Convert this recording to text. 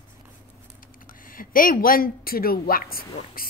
They went to the waxworks.